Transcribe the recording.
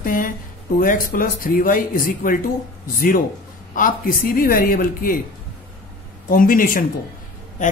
हैं 2x plus 3y is equal to 0। आप किसी भी वेरिएबल के कॉम्बिनेशन को।